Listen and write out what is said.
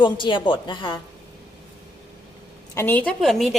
วงเจียบดนะคะ อันนี้ถ้าเผื่อมีเ